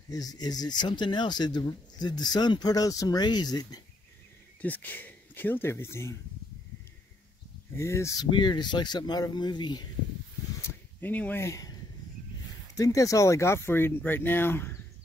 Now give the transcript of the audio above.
Is it something else? Did the sun put out some rays that just killed everything? It's weird. It's like something out of a movie. Anyway, I think that's all I got for you right now.